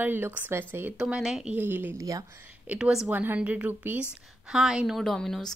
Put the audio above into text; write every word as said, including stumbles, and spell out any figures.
Looks वैसे ही, तो मैंने यही ले लिया। It was one hundred rupees. हाँ, I know Domino's.